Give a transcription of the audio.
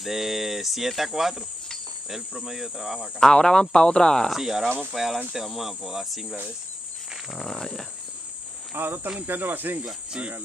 De 7 a 4 es el promedio de trabajo acá. Ahora van para otra. Sí, ahora vamos para adelante, vamos a podar singla de eso. Ah, ya. Ahora están limpiando la singla. Sí.